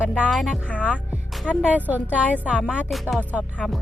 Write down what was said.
กันได้นะคะ ท่านใดสนใจสามารถติดต่อสอบถาม